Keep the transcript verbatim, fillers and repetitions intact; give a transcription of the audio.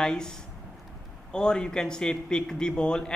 Nice, or you can say pick the ball.